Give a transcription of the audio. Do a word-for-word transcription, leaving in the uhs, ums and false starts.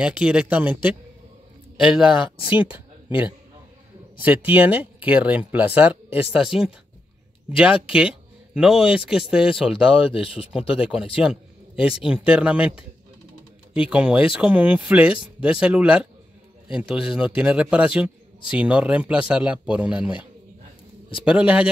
Aquí directamente es la cinta. Miren, se tiene que reemplazar esta cinta, ya que no es que esté soldado desde sus puntos de conexión, es internamente. Y como es como un flex de celular, entonces no tiene reparación, sino reemplazarla por una nueva. Espero les haya